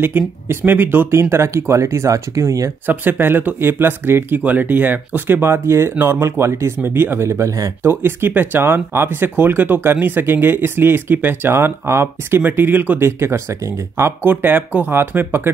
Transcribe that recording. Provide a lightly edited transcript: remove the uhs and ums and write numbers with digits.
लेकिन इसमें भी 2-3 तरह की क्वालिटीज़ आ चुकी हुई हैं। सबसे पहले तो A+ grade की क्वालिटी है, उसके बाद ये नॉर्मल क्वालिटीज़ में भी अवेलेबल हैं। तो इसकी पहचान आप इसे खोल के तो कर नहीं सकेंगे, इसलिए इसकी पहचान आप इसके मटेरियल को देख के कर सकेंगे। आपको टैप को हाथ में पकड़